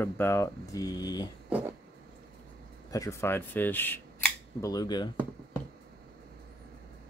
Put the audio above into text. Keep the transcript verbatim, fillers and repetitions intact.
About the petrified fish beluga.